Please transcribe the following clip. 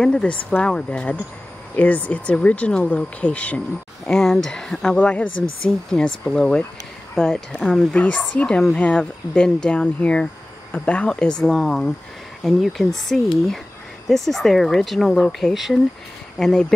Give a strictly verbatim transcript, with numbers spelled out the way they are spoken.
End of this flower bed is its original location, and uh, well, I have some zinnias below it, but um, these sedum have been down here about as long, and you can see this is their original location, and they've been